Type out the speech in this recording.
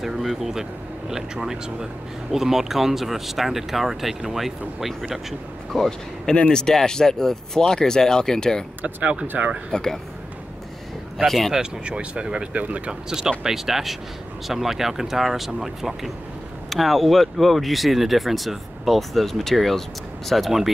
They remove all the electronics, all the mod cons of a standard car are taken away for weight reduction. Of course. And then this dash, is that flock or is that Alcantara? That's Alcantara. Okay. That's a personal choice for whoever's building the car. It's a stock-based dash. Some like Alcantara, some like flocking. What would you see in the difference of both those materials besides one being